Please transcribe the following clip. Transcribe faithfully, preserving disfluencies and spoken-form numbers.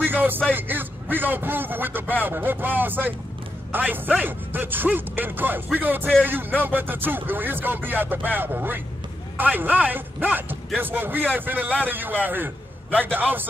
We gonna say is we gonna prove it with the Bible. What Paul say? I say the truth in Christ. We gonna tell you nothing but the truth. And it's gonna be out the Bible. Read. I lie not. Guess what? We ain't finna lie to you out here. Like the officer.